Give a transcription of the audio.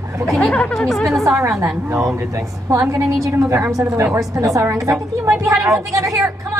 Well, can you spin the saw around then? No, I'm good, thanks. Well, I'm going to need you to move your arms out of the way or spin the saw around because I think you might be hiding something under here. Come on.